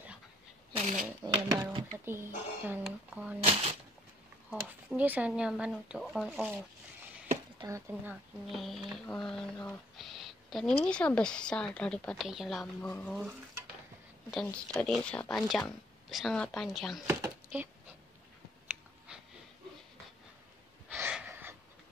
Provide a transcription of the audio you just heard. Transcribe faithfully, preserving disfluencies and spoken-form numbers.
Yang, yang baru tadi dan on off. Dia sangat nyaman untuk on off. Di tengah-tengah ini on off. Dan ini sangat besar daripada yang lama. Dan tadi sangat panjang, sangat panjang. Okay.